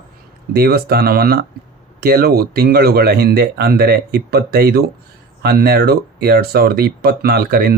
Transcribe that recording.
ದೇವಸ್ಥಾನವನ್ನು ಕೆಲವು ತಿಂಗಳುಗಳ ಹಿಂದೆ, ಅಂದರೆ 25/12/2024ರಿಂದ.